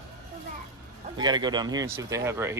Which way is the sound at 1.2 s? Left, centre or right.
Centre.